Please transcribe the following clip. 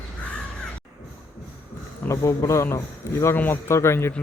അപ്പോൾ ഇവിടെ ഉണ്ടോ ഈ ഭാഗം മൊത്തം കഴിഞ്ഞിട്ടുണ്ട്.